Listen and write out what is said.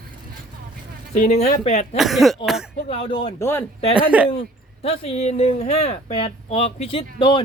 4158ถ้า7ออกพวกเราโดน โดน แต่ถ้า1ถ้า4158ออกพิชิตโดน